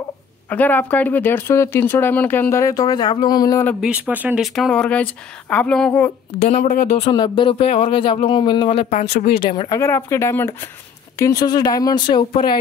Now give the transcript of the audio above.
अगर आपका आईडी पे 150 से 300 डायमंड के अंदर है तो गाइस आप लोगों को मिलने वाला 20% डिस्काउंट और गाइस आप लोगों को देना पड़ेगा 290 रुपये और गाइस आप लोगों को मिलने वाले 520 डायमंड। अगर आपके डायमंड 300 से डायमंड से ऊपर है।